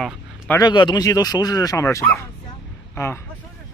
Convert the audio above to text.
啊，把这个东西都收拾上面去吧。啊。